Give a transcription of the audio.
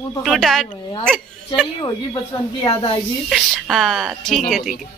टूट। चाहिए होगी, बचपन की याद आएगी। हाँ ठीक है ठीक है।